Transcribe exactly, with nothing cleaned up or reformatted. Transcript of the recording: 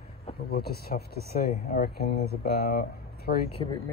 But we'll just have to see. I reckon there's about three cubic meters.